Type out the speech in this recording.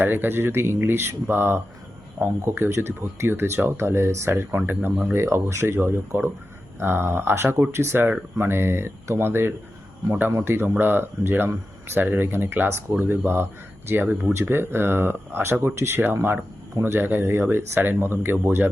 স্যারের কাছে যদি ইংলিশ বা অঙ্ক কেউ যদি ভর্তি হতে চাও, তাহলে স্যারের কন্ট্যাক্ট নাম্বারে অবশ্যই যোগাযোগ করো। আশা করছি স্যার মানে তোমাদের মোটামুটি তোমরা যেরম স্যারের ওইখানে ক্লাস করবে বা যেভাবে বুঝবে, আশা করছি সেরম আর কোনো জায়গায় ওইভাবে স্যারের মতন কেউ বোঝাবে।